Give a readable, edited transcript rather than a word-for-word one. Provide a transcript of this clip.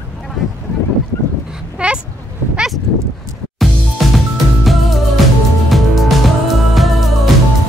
Wes, wes.